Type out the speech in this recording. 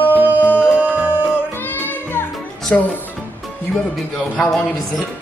So, you have a bingo. How long is it?